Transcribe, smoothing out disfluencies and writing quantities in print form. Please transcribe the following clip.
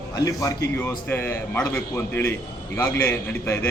ಅಲ್ಲಿ ಪಾರ್ಕಿಂಗ್ ವ್ಯವಸ್ಥೆ ಮಾಡಬೇಕು ಅಂತೇಳಿ ಈಗಾಗಲೇ ನಡೀತಾ ಇದೆ.